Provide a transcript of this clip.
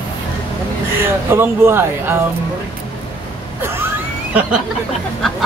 Habang buhay.